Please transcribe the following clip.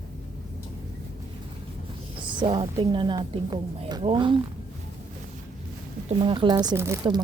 So, tingnan natin kung mayroong ito mga klaseng ito.